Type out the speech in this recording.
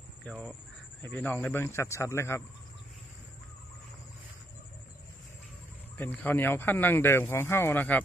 เดี๋ยวให้พี่น้องได้เบิ่งชัดๆเลยครับ เป็นข้าวเหนียวพันธุ์ดั้งเดิมของเฮานะครับ